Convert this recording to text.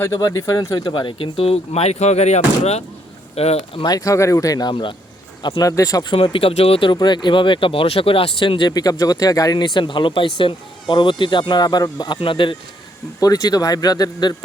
হয়তো বা ডিফারেন্স হইতে পারে, কিন্তু মাইর খাওয়া গাড়ি আপনারা, মাইর খাওয়া গাড়ি উঠাই না আমরা। আপনাদের সবসময় পিক আপ জগতের উপরে এভাবে একটা ভরসা করে আসছেন যে পিক আপ জগৎ থেকে গাড়ি নিছেন, ভালো পাইছেন, পরবর্তীতে আপনারা আবার আপনাদের পরিচিত ভাই ব্রাদারদের।